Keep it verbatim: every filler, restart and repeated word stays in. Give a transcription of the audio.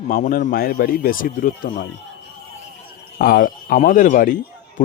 মামনের মায়ের বাড়ি বেশি দূরত্ব নয়, আর আমাদের বাড়ি।